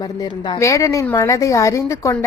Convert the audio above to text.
அமர்ந்திருந்தார். வேடனின் மனதை அறிந்து கொண்ட